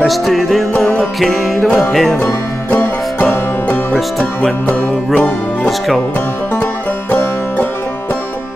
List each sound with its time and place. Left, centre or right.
0.0 s music: centre
2.7 s music: left